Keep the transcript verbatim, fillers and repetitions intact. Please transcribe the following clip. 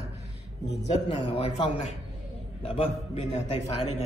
Nhìn rất là oai phong này. Dạ vâng, bên tay phải đây là.